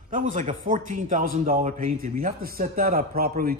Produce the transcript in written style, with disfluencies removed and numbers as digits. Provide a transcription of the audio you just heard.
That was like a $14,000 painting. We have to set that up properly.